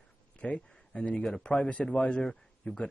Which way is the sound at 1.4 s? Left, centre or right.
Left.